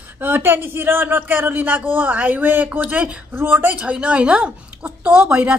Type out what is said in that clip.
Tennessee र north क्यारोलिनाको हाइवेको चाहिँ रोडै छैन होइन, कस्तो भइरहेछ।